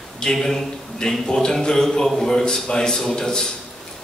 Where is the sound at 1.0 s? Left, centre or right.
Centre.